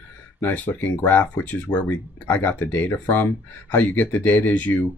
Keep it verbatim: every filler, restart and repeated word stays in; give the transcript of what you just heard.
Nice looking graph, which is where we I got the data from. How you get the data is you